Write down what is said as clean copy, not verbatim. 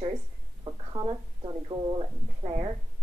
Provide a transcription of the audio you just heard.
For Connacht, Donegal and Clare.